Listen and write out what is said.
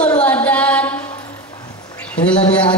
Inilah dia.